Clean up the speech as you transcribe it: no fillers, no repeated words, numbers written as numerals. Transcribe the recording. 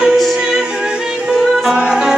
Shivering.